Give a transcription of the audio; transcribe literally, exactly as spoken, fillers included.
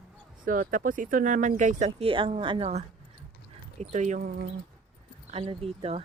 So, tapos ito naman guys, ang, ang ano, ito yung ano dito.